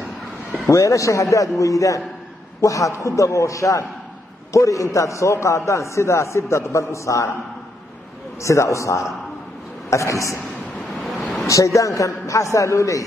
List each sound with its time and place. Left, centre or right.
0.7 s a man's voice: left
8.4 s a man's voice: left
10.8 s waves: centre
11.4 s a man's voice: left